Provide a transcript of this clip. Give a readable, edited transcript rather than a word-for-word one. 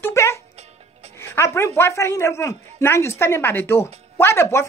Stupid. I bring boyfriend in the room. Now you standing by the door. Why the boyfriend?